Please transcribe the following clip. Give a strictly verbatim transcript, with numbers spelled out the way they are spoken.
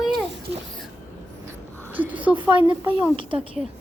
Jezus. Czy tu są fajne pająki takie?